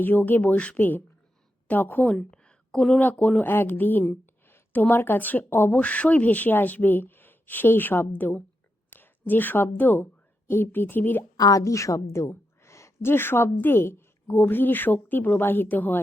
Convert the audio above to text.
যোগে বসবে, তখন কোনো না কোনো একদিন তোমার কাছে অবশ্যই ভেসে আসবে সেই শব্দ, যে শব্দ এই পৃথিবীর আদি শব্দ, যে শব্দে গভীর শক্তি প্রবাহিত হয়।